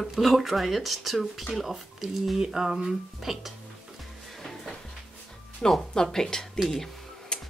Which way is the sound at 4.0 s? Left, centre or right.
Centre.